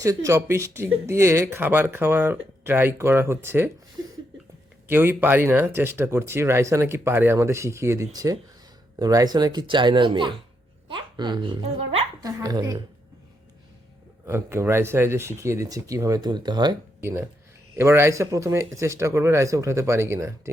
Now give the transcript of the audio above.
Chopstick দিয়ে খাবার খাওয়ার ট্রাই করা হচ্ছে, কেউই পারি না, চেষ্টা করছি। রাইসা নাকি পারে, আমাদের শিখিয়ে দিচ্ছে। রাইসা নাকি চায়নার মেয়ে। ওকে, রাইসা এই যে শিখিয়ে দিচ্ছে কিভাবে তুলতে হয় কিনা। এবার রাইসা প্রথমে চেষ্টা করবে রাইসা উঠাতে পারে কিনা। ঠিক।